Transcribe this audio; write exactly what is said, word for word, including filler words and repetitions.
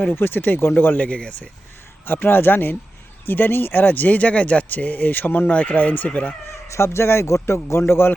উপস্থিতিতে গণ্ডগোল লেগে গেছে। আপনারা জানেন, ইদানিং এরা যেই জায়গায় যাচ্ছে, এই সমন্বয়করা, এনসিপিরা, সব জায়গায় গোট্ট গণ্ডগোল।